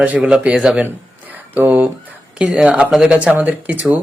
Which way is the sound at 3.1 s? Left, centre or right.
Right.